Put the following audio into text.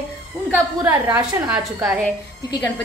उनका पूरा राशन आ चुका है, क्योंकि गणपति।